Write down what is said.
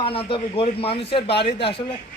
বানাতে হবে। গরিব মানুষের বাড়িতে আসলে।